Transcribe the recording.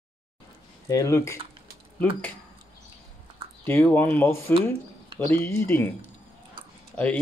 Hey, look, look. Do you want more food? What are you eating? Are you